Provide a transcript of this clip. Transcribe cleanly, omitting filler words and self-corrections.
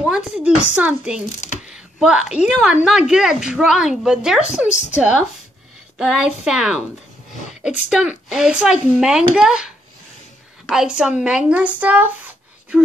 Wanted to do something, but you know I'm not good at drawing, but there's some stuff that I found. It's like manga, like some manga stuff.